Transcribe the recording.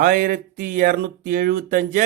1275.